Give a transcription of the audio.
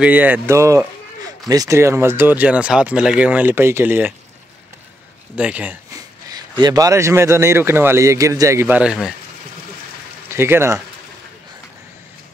गई है। दो मिस्त्री और मजदूर जो है ना साथ में लगे हुए हैं लिपाई के लिए। देखें ये बारिश में तो नहीं रुकने वाली, ये गिर जाएगी बारिश में, ठीक है ना।